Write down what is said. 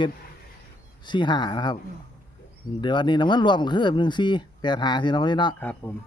745 นะครับ เดี๋ยววันนี้น้ำเงินรวมก็คือ 1485 สิเนาะพอลี่เนาะ ครับผม